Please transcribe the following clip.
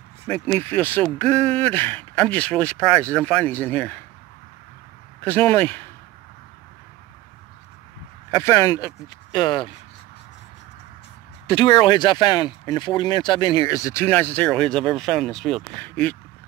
Make me feel so good. I'm just really surprised that I'm finding these in here. Because normally I found the two arrowheads I found in the 40 minutes I've been here is the two nicest arrowheads I've ever found in this field.